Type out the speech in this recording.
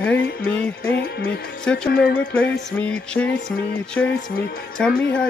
Hate me, hate me, searching to replace me, chase me, chase me. Tell me how.